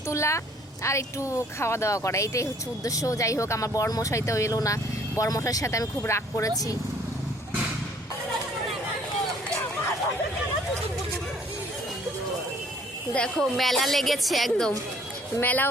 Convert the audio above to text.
তোলা আর একটু খাওয়া দাওয়া করা, এটাই হচ্ছে উদ্দেশ্য। যাই হোক, আমার বরমশাই তো এলো না, বরমশাইয়ের সাথে আমি খুব রাগ করেছি। দেখো মেলা লেগেছে একদম মেলা।